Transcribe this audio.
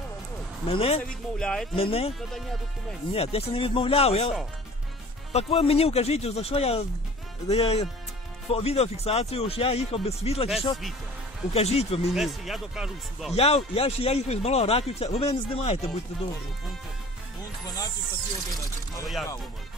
Мене? Ви відмовляєте Мене? від надання документів? Ні, я ще не відмовляв. Я... Що? Так ви мені вкажіть, за що я відеофіксацію, що я їхав без світла, чи що? Без світла. Укажіть ви мені. Без, я докажу в судові. Я їхав з Малого Раківця, ви мене не знімаєте, будьте добрі. Пункт 12 статті 11. А ви як думали?